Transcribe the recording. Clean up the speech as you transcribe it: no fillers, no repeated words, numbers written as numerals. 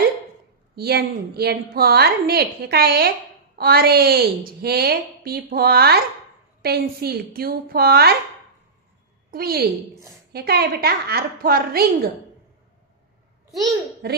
N, N for net. हे काय आहे? ऑरेंज. हे P for pencil, Q for quill. हे काय आहे बेटा? R for ring. Ring.